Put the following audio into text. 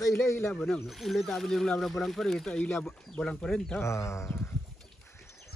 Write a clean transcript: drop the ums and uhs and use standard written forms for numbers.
इला इला भन्यो भने उसले त अब लिङ्लाबाट बोलाउनु पऱ्यो, यो त इला बोलाउनु पऱ्यो नि त।